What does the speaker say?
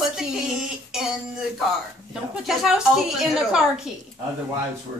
Put the key in the car. Don't put the Just open house key in the door. car key. Otherwise, we're